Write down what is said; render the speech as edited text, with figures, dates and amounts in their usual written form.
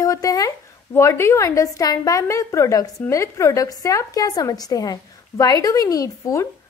होते हैं? What do you understand by milk products? Milk products से आप क्या समझते हैं? Why do we need food?